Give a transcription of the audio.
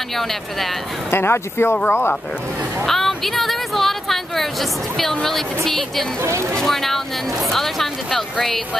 On your own after that. And how'd you feel overall out there? You know, there was a lot of times where I was just feeling really fatigued and worn out, and then other times it felt great.